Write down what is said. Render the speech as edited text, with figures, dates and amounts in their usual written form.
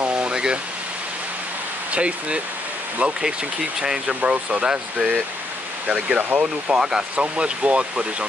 Nigga. Chasing it. Location keep changing, bro, so that's dead. Gotta get a whole new phone. I got so much vlog footage on.